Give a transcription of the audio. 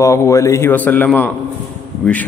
അലൈഹി വസല്ലമ.